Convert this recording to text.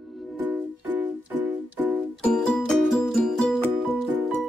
(no speech)